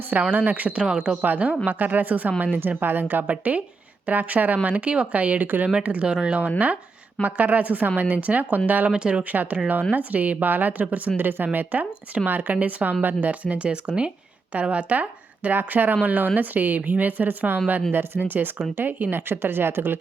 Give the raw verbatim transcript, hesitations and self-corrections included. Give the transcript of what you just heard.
శ్రవణ నక్షత్రం ఒకటో పాదం మకర రాశికి సంబంధించిన పాదం కాబట్టి ద్రాక్షారామానికి ఒక ఏడు కిలోమీటర్ల దూరంలో ఉన్న మకర రాశికి సంబంధించిన కుందాలమ్మ చెరువు క్షేత్రంలో ఉన్న శ్రీ బాలా త్రిపుర సుందరి సమేత శ్రీ మార్కండేయ స్వామివారిని దర్శనం చేసుకుని తర్వాత ద్రాక్షారామంలో ఉన్న శ్రీ భీమేశ్వర స్వామివారిని దర్శనం చేసుకుంటే ఈ నక్షత్ర జాతకులకి.